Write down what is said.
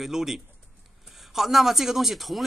Loading。好，那么这个东西同。